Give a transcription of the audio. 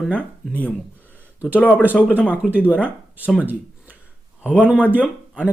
નિયમો. તો ચલો, આપણે સૌપ્રથમ આકૃતિ દ્વારા સમજીએ. હવાનું માધ્યમ અને